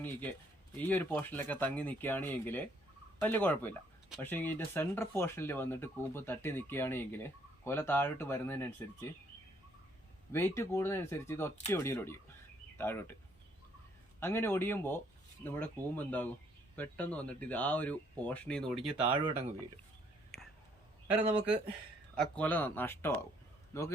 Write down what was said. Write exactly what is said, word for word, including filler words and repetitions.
തങ്ങിക്ക് ഈ ഒരു പോർഷനിലൊക്കെ തങ്ങി നിൽക്കുകയാണെങ്കിൽ വലിയ കുഴപ്പമില്ല. പക്ഷേ ഇതിന്റെ സെൻട്രൽ പോർഷനിൽ വന്നിട്ട് കൂമ്പ് തട്ടി നിൽക്കുകയാണെങ്കിൽ കൊല താഴോട്ട് വരുന്നതിനനുസരിച്ച്, വെയിറ്റ് കൂടുന്നതിനനുസരിച്ച് ഇത് ഒറ്റ ഒടിയലൊടിയും താഴോട്ട്. അങ്ങനെ ഒടിയുമ്പോൾ നമ്മുടെ കൂമ്പ് എന്താകും? പെട്ടെന്ന് വന്നിട്ട് ഇത് ആ ഒരു പോർഷനിൽ നിന്ന് ഒടിഞ്ഞ് താഴോട്ടങ്ങ് വീഴും. കാരണം നമുക്ക് ആ കൊല നഷ്ടമാകും. നമുക്ക്.